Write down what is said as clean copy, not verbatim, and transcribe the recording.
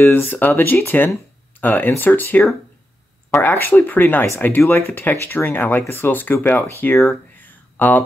Is the G10 inserts here are actually pretty nice. I do like the texturing. I like this little scoop out here.